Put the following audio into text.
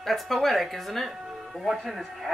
That's poetic, isn't it? But what's in this